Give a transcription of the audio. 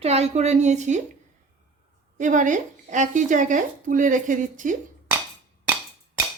Fry করে নিয়েছি। এবারে একই জায়গায় তুলে রেখে দিচ্ছি।